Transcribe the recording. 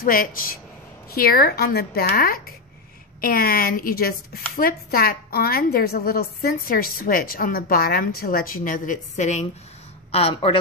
Switch here on the back, and you just flip that on. There's a little sensor switch on the bottom to let you know that it's sitting, or to